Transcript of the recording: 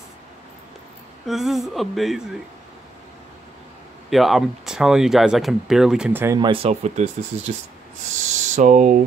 This is amazing. Yeah, I'm telling you guys, I can barely contain myself with this. This is just so